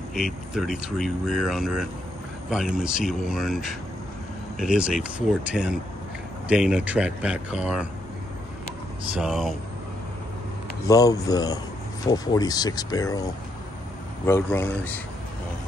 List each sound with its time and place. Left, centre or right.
0.1 s speech: centre
9.2 s speech: centre
10.9 s speech: centre
14.2 s speech: centre